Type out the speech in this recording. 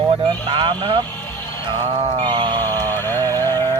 เดินตามนะครับ อ๋อ เน่